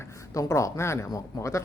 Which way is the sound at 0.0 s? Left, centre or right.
Left.